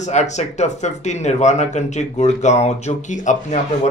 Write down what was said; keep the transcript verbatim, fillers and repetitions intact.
At Sector fifteen Nirvana Country Gurgaon, जो कि अपने आप में।